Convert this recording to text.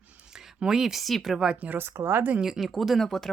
Мої всі приватні розклади нікуди не потрапляють.